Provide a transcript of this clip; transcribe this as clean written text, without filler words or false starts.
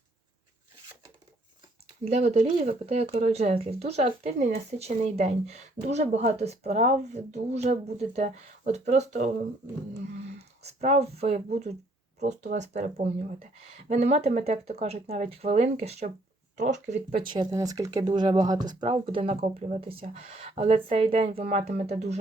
Для водоліїв випадає король жезлів. Дуже активний, насичений день. Дуже багато справ, дуже будете, от просто справ будуть просто вас переповнювати. Ви не матимете, як то кажуть, навіть хвилинки, щоб трошки відпочити, наскільки дуже багато справ буде накоплюватися. Але цей день ви матимете дуже